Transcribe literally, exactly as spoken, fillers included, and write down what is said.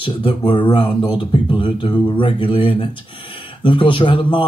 That were around, or the people who, who were regularly in it. And of course we had a